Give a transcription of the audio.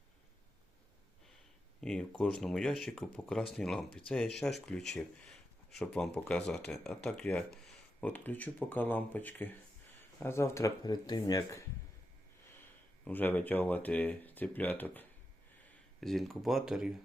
І в кожному ящику по красній лампі. Це я ще ж включив, щоб вам показати. А так я відключу поки лампочки. А завтра перед тим, як вже витягувати цыпляток з інкубаторів.